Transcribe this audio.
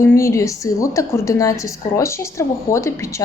Вимірює силу та координацію скорочень стравоходу під час.